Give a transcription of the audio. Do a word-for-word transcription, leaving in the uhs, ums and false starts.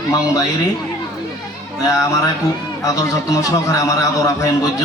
মামু দাইরি আমার খুব আদর যত্ন সহকারে আমার আদর আপ্যায়ন করছে।